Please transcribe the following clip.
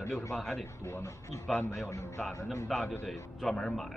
68还得多呢，一般没有那么大的，那么大就得专门买。